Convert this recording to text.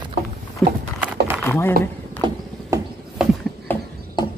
Lumayan ya.